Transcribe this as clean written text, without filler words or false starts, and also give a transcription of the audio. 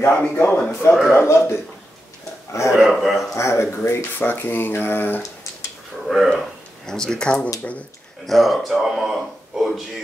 Got me going. I felt it. I loved it. I had a great fucking. For real. That was a good combo, brother. And dog, to all my OGs.